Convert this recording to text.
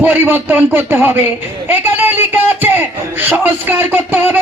পরিবর্তন করতে হবে। এখানে লেখা আছে সংস্কার করতে হবে।